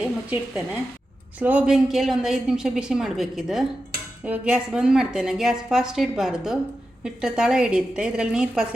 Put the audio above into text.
ಮುಚ್ಚಿಡ್ತೇನೆ. Slow ಬೆಂಕಿಯಲ್ಲಿ ಒಂದು 5 ನಿಮಿಷ ಬಿಸಿ ಮಾಡಬೇಕಿದು. ಇವಾಗ ಗ್ಯಾಸ್ ಬಂದ್ ಮಾಡ್ತೇನೆ. ಗ್ಯಾಸ್ ಫಾಸ್ಟ್ ಇಡಬಾರ್ದು, ಇಟ್ಟರೆ ತಳ ಹಿಡಿಯುತ್ತೆ. ಇದರಲ್ಲಿ ನೀರು ಪಾಸ್.